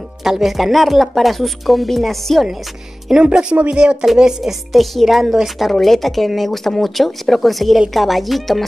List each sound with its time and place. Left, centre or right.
0.2 s a woman's voice: centre
3.3 s speech: right
4.2 s a woman's voice: centre